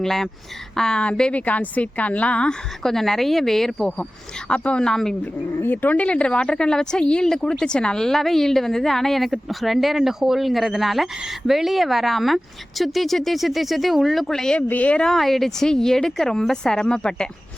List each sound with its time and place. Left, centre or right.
0.0 s speech: centre
1.3 s a woman's voice: left
2.8 s speech: centre
4.4 s speech: left
4.9 s speech: centre
5.7 s speech: left
6.1 s speech: left
8.0 s speech: centre
14.3 s speech: centre
14.7 s a woman's voice: left
15.1 s speech: centre; by 17.2 s left